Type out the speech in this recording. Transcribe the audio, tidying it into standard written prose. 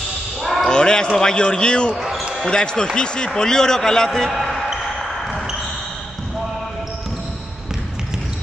Ωραία στο Παπαγεωργίου που θα ευστοχίσει. Πολύ ωραίο καλάθι.